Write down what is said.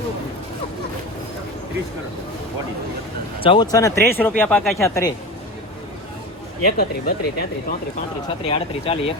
1430 રૂપિયા પાકા છે. 30, 31, 32, 33, 34, 35, 36, 38, 40.